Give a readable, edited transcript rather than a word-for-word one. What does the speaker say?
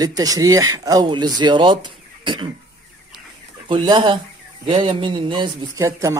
للتشريح أو للزيارات، كلها جاية من الناس بتكتم.